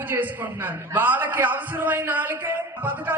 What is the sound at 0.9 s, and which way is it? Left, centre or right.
A man's voice, right.